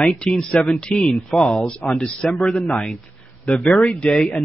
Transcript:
1917 falls on December the 9th, the very day.